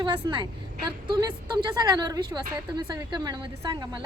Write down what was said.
विश्वास नाही, तर तुम्हीच, तुमच्या सगळ्यांवर विश्वास आहे. तुम्ही सगळे कमेंटमध्ये सांगा मला.